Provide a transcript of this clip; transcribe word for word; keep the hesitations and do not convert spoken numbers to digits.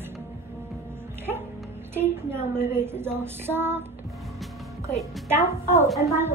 Okay, see, now my face is all soft. Okay, that, oh, and by the way,